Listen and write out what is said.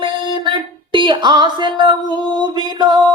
లేనట్టి ఆశల ఊబిలో.